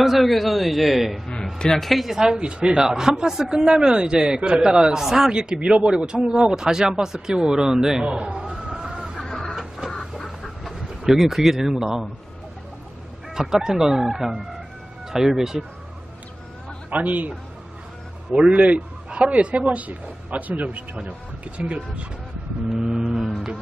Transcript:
사육에서는 이제 그냥 케이지 사육이 제일 한 파스 끝나면 이제 그래. 갔다가 싹 이렇게 밀어버리고 청소하고 다시 한 파스 끼우고 그러는데 여기는 그게 되는구나. 밥 같은 거는 그냥 자율배식? 아니, 원래 하루에 3번씩 아침, 점심, 저녁 그렇게 챙겨주지.